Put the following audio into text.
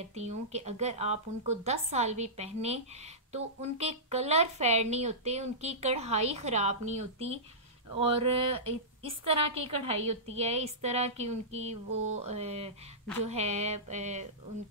कहती हूँ कि अगर आप उनको 10 साल भी पहने तो उनके कलर फेड नहीं होते, उनकी कढ़ाई ख़राब नहीं होती। और इस तरह की कढ़ाई होती है, इस तरह की उनकी वो जो है।